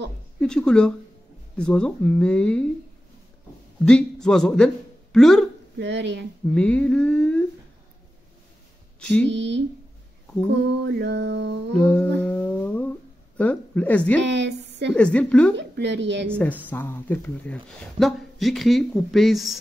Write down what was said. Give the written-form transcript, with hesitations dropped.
Multicolores. Des oiseaux, mais des oiseaux. إذن Pluriel. Multi couleur. ال S ديال S. ال S ديال Pluriel. C'est ça, ديال pluriel. Là, j'écris coupé.